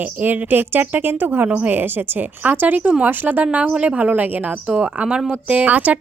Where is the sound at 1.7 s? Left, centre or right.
Right.